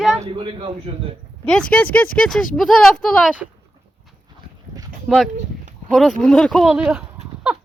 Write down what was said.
Ligolin kalmış önde. Geç geç geç geç. Bu taraftalar. Bak horoz bunları kovalıyor.